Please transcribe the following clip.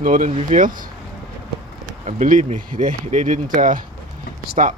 Northern Reveals. And believe me, they didn't stop.